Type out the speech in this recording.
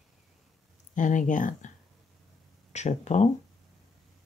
And again, triple.